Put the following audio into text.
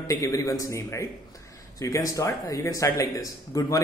Take everyone's name, right? So you can start like this. Good morning.